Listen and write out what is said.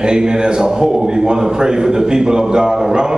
Amen. As a whole, we want to pray for the people of God around.